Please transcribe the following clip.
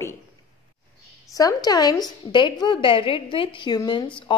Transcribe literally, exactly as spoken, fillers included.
Sometimes dead were buried with humans.